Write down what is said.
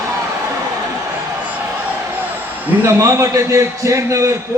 இந்த மாவட்டத்தை சேர்ந்தவர்.